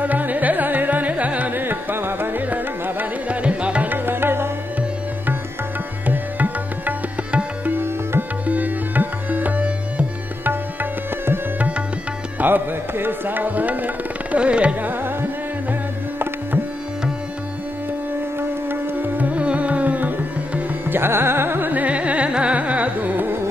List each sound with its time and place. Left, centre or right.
0.0 s carnatic music: right
3.4 s music: centre
3.9 s music: right
6.0 s music: right
7.8 s music: right
8.5 s music: right
10.5 s music: right
12.4 s tabla: right
18.7 s music: right